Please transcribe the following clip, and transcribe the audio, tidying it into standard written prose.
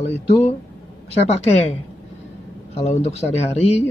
Kalau itu saya pakai. Kalau untuk sehari-hari.